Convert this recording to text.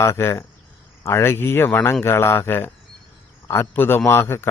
அழகிய வனங்களாக அற்புதமாக.